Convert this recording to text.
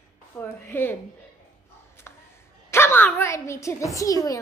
For him. Come on, ride me to the cereal.